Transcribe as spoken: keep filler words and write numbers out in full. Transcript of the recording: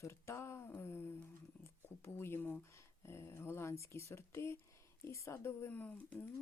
Сорта, купуємо голландські сорти і садовимо. Ну,